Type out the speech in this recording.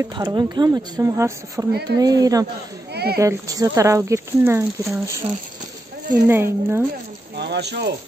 Парвоем ки ҳама чизомо ҳар сафар мету мерам. Мега чизо таравгир ки нагираншон. Ина ина.